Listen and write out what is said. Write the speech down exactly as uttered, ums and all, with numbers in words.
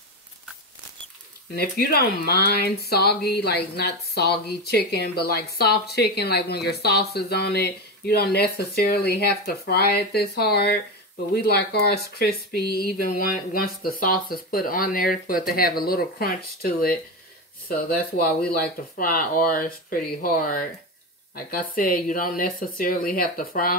And if you don't mind soggy, like not soggy chicken, but like soft chicken, like when your sauce is on it, you don't necessarily have to fry it this hard. But we like ours crispy even once the sauce is put on there, for it to have a little crunch to it. So that's why we like to fry ours pretty hard. Like I said, you don't necessarily have to fry.